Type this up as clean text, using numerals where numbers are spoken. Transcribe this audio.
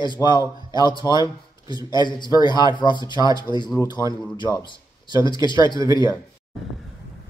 As well, our time, because as it's very hard for us to charge for these little tiny little jobs. So let's get straight to the video.